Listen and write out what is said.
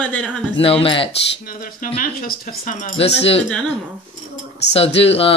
They don't have the No match. No, there's no matches to some of them. Let's do. Denim. So do.